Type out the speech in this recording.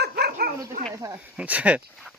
Sinunod na siya isa.